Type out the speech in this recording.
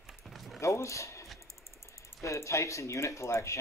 Those the types and unit collection.